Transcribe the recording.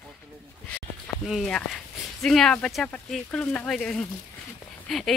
नैया जोंहा बाच्चा पार्टि खुलुमना फैदों।